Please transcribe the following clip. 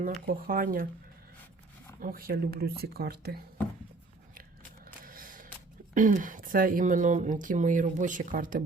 На кохання. Ох, я люблю ці карти. Це именно ті мої робочі карти.